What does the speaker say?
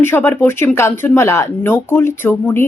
সভার পশ্চিম কাঞ্চনমালা নকুল চৌমুহনী।